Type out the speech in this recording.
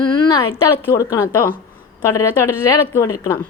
നന്നായിട്ട് ഇളക്കി കൊടുക്കണം കേട്ടോ. തുടരെ തുടരെ ഇളക്കി കൊണ്ടിരിക്കണം.